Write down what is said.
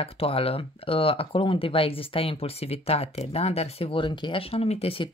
Actuală, acolo unde va exista impulsivitate, da? Dar se vor încheia și anumite situații.